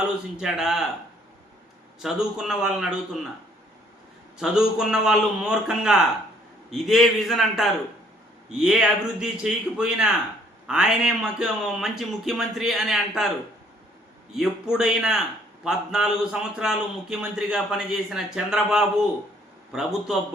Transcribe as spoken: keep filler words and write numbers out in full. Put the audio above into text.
ఆలోచించాడా? చదువుకున్న వాళ్ళని అడుగుతున్నా. చదువుకున్న వాళ్ళు మూర్ఖంగా ఇదే విజన్ అంటారు. ఏ అభివృద్ధి చేయకపోయినా ఆయనే మంచి ముఖ్యమంత్రి అని అంటారు. ఎప్పుడైనా పద్నాలుగు సంవత్సరాలు ముఖ్యమంత్రిగా పనిచేసిన చంద్రబాబు ప్రభుత్వ